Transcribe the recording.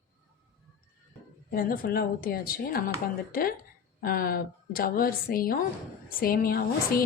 இது வந்து ஃபுல்லாக ஊற்றியாச்சு. நமக்கு வந்துட்டு ஜவ்வரிசியும் சேமியாவும்.